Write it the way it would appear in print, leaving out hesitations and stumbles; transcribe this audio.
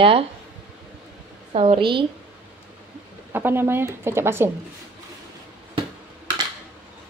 Saori, apa namanya, kecap asin.